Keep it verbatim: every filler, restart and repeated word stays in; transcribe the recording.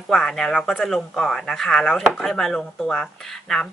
กว่าเนี่ยเราก็จะลงก่อนนะคะแล้วถึงค่อยมาลงตัวน้ำ